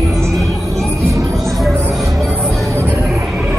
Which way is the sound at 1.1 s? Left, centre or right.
Right.